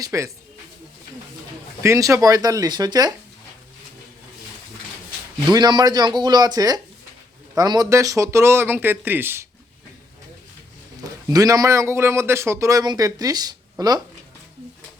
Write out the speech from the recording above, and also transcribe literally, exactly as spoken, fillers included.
Page তিনশো পঁয়তাল্লিশ হচ্ছে। দুই নম্বরের যে অঙ্কগুলো আছে তার মধ্যে সতেরো এবং তেত্রিশ, দুই নম্বরের অঙ্কগুলোর মধ্যে সতেরো এবং তেত্রিশ হলো।